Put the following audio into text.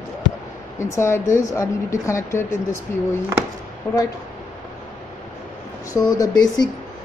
inside this, and you need to connect it in this PoE. Alright, so the basic